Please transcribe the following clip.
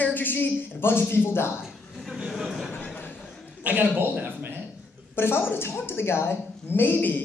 Character sheet, and a bunch of people die. I got a bowl now for my head. But if I want to talk to the guy, maybe.